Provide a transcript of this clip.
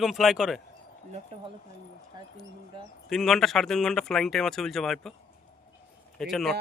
এরকম ফ্লাই করে? লটটা ভালো ফ্লাইং, 3.5 ঘন্টা। 3 ঘন্টা, 3.5 ঘন্টা ফ্লাইং টাইম আছে বলছে ভাইপো। এটা।